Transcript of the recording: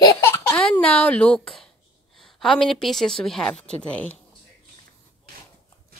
And now look how many pieces we have today.